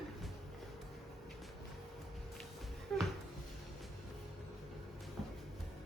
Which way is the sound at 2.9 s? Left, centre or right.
Centre.